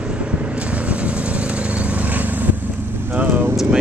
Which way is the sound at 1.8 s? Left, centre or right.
Right.